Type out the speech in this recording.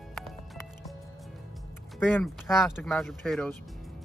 Fantastic mashed potatoes.